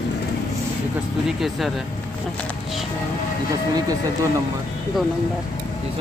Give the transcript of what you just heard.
ये कस्तूरी केसर है। अच्छा। ये कस्तूरी केसर 2 नंबर। 2 नंबर।